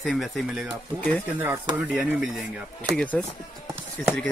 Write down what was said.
Same वैसे ही मिलेगा आपको। इसके अंदर 800 में डिजाइन भी मिल जाएंगे आपको। ठीक है सर। इस तरीके।